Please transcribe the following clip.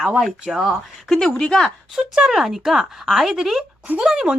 나와 있죠. 근데 우리가 숫자를 아니까 아이들이 구구단이 먼저.